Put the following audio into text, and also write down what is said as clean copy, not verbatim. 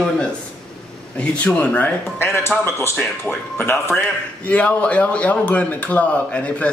Doing this. And he chewing, right? Anatomical standpoint, but not for him. Yeah, I would go in the club and they play.